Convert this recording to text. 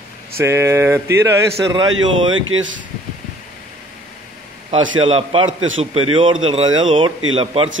Se tira ese rayo X hacia la parte superior del radiador y la parte